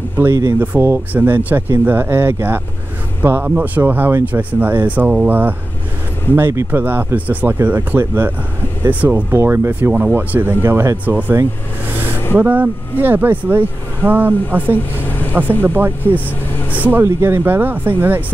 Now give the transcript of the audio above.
bleeding the forks and then checking the air gap, but I'm not sure how interesting that is. I'll maybe put that up as just like a clip that it's sort of boring, but if you want to watch it then go ahead sort of thing. But yeah, basically I think the bike is slowly getting better. I think the next